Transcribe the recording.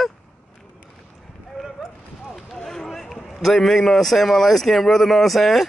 J Mick, know what I'm saying? My light skinned brother, know what I'm saying?